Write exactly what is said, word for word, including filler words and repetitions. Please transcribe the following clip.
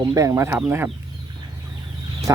ผมแบ่งมาทำนะครับ